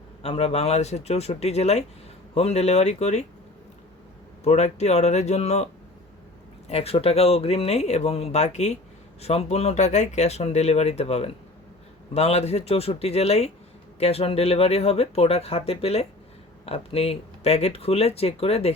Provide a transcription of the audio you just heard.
আমরা বাংলাদেশের 64 জেলায় হোম ডেলিভারি করি। প্রোডাক্টটি অর্ডারের জন্য 100 টাকা অগ্রিম নেই এবং বাকি সম্পূর্ণ টাকাই ক্যাশ অন ডেলিভারিতে পাবেন। বাংলাদেশের 64 জেলায় cash on delivery হবে। প্রোডাক্ট হাতে পেলে আপনি প্যাকেট খুলে চেক করে দেখে।